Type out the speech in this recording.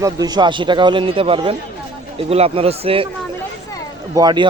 280 টাকা হলে নিতে পারবেন। এগুলো আপনার হচ্ছে বডি।